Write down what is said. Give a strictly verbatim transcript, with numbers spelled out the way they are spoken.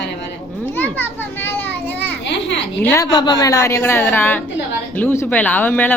ம். நிலா பாப்பா மேல வரையக்கூடாதுடா, லூசு பயல. அவன் மேல.